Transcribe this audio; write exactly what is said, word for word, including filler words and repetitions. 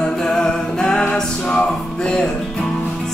A nice soft bed.